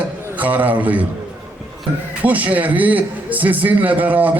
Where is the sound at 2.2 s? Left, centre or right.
Right.